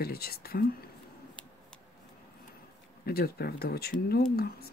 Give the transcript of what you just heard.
Количество. Идет, правда, очень долго.